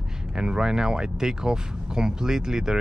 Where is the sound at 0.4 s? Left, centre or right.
Right.